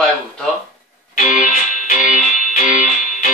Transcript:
5부터.